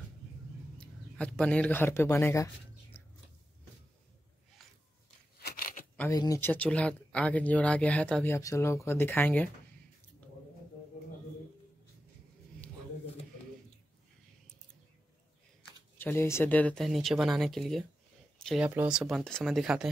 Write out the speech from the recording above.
आज पनीर घर पे बनेगा। अभी नीचे चूल्हा आग जोड़ा गया है, तो अभी आप सब लोगों को दिखाएंगे। चलिए इसे दे देते हैं नीचे बनाने के लिए। चलिए आप लोगों से बनते समय दिखाते हैं।